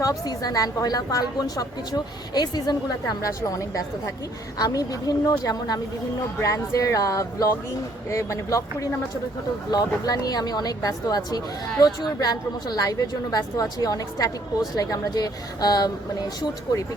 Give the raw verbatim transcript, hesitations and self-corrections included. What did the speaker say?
সব season and পয়লা ফাল্গুন সব কিছু এই সিজনগুলোতে আমরা আসলে অনেক ব্যস্ত থাকি। আমি বিভিন্ন যেমন আমি বিভিন্ন ব্র্যান্ডসের ব্লগিং, মানে ব্লগ করি না আমরা, ছোটো ছোটো ব্লগ, ওগুলা নিয়ে আমি অনেক ব্যস্ত আছি। প্রচুর ব্র্যান্ড প্রমোশন লাইভের জন্য ব্যস্ত আছি। অনেক static post, like আমরা যে আহ, মানে শ্যুট করি।